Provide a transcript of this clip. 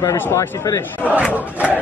Very spicy finish.